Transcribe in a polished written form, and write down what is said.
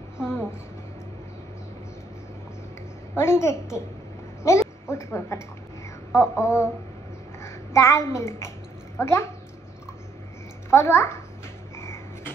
முடிஞ்சிருச்சு. மில்க் ஊற்றி பத்துக்கோ. ஓ ஓ, தால் milk. Okay, போடுவா.